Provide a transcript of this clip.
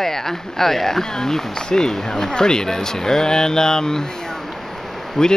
Yeah. Oh yeah. I mean, you can see how pretty it is here, and we